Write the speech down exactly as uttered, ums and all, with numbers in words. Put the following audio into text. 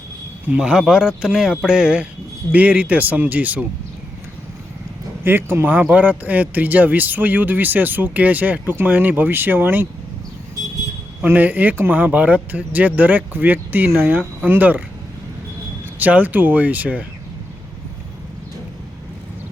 મહાભારતને આપણે બે રીતે સમજીશું. એક મહાભારત એ ત્રીજા વિશ્વયુદ્ધ વિશે શું કહે છે, ટૂંકમાં એની ભવિષ્યવાણી, અને એક મહાભારત જે દરેક વ્યક્તિના અંદર ચાલતું હોય છે.